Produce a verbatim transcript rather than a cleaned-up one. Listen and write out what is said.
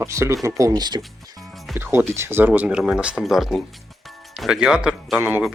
Абсолютно повністю підходить за розмірами на стандартний радіатор. В даному випадку.